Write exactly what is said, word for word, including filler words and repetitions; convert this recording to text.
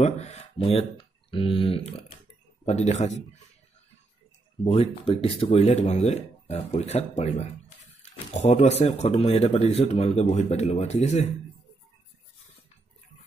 মই ইয়াত পাতি দেখাইছোঁ। বহীত প্ৰেক্টিচটো কৰিলে তোমালোকে পৰীক্ষাত পাৰিবা। খটো আছে, খটো মই ইয়াতে পাতি দিছোঁ, তোমালোকে বহীত পাতি ল'বা, ঠিক আছে।